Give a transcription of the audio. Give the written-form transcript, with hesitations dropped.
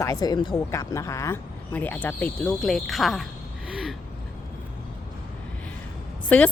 สายเซลเอ็มโทรกลับนะคะบางทีอาจจะติดลูกเล็กค่ะ ซื้อ